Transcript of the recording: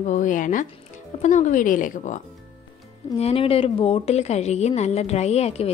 പോവുകയാണ്. അപ്പോൾ നമുക്ക് വീഡിയോയിലേക്ക് പോവാം. ഞാനിവിടെ ഒരു ബോട്ടിൽ കഴുകി നല്ല ഡ്രൈ ആക്കി.